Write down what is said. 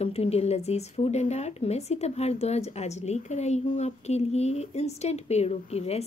Welcome to Indian Lazeez food and art. मैं सीता भारद्वाज आज लेकर आई हूँ आपके लिए इंस्टेंट पेड़ों की।